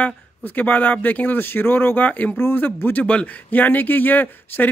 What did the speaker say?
उसके बाद आप देखेंगे तो शिरोरोगा, इम्प्रूव्स भुज बल, यानी कि ये शरीर।